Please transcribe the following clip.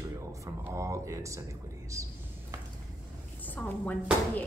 Israel from all its iniquities. Psalm 148.